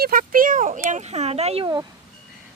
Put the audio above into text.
ผักเปรี้ยวยังหาได้อยู่